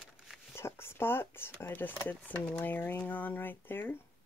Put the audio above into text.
Tuck spot. I just did some layering on right there.